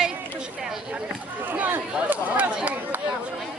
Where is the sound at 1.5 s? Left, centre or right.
Right.